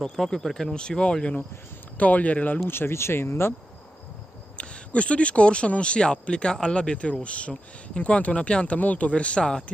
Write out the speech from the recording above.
Proprio perché non si vogliono togliere la luce a vicenda. Questo discorso non si applica all'abete rosso, in quanto è una pianta molto versatile.